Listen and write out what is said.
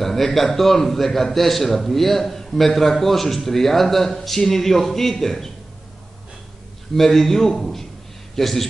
114 πλοία με 330 συνιδιοκτήτες, μεριδιούχους. Και στις